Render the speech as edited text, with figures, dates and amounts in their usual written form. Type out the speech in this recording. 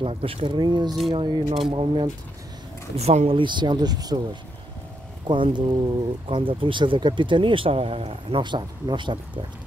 Lá com as carrinhas e normalmente vão aliciando as pessoas. Quando a polícia da capitania não está por perto.